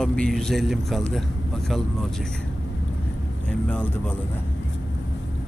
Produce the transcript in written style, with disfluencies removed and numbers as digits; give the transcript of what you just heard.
Son bir 150'm kaldı. Bakalım ne olacak. Emmi aldı balını.